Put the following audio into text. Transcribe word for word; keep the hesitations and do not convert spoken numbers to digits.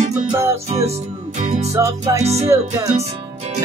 My bars feel smooth and soft like silk. I'm